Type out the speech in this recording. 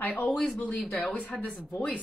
I always believed, I always had this voice.